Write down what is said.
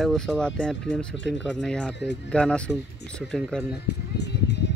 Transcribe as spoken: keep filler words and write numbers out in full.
वो सब आते हैं फिल्म शूटिंग करने, यहाँ पे गाना शूटिंग करने।